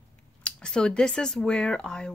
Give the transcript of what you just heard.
So this is where I